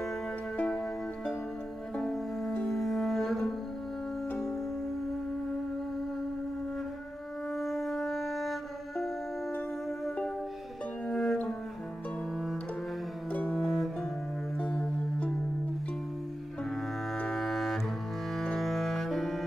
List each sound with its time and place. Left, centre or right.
2.0 s music: centre
7.5 s music: centre
11.1 s music: centre
13.3 s music: left
13.6 s music: centre
14.6 s music: left
17.3 s cello: centre
18.4 s music: centre